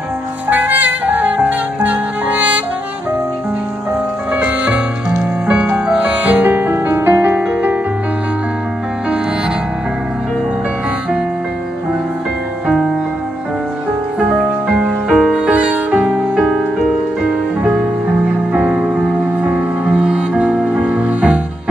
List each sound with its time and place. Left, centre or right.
0.5 s music: right
4.3 s music: right
14.4 s music: right
15.0 s music: centre
18.8 s music: right